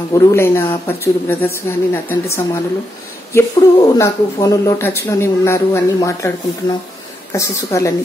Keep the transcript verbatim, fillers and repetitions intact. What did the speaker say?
గురువులైన Parchur brothers కానీ నా తండ్రి సమానులు ఎప్పుడూ నాకు ఫోనుల్లో టచ్లోనే ఉన్నారు. అన్నీ మాట్లాడుకుంటున్నాం, కష్ట సుఖాలన్నీ.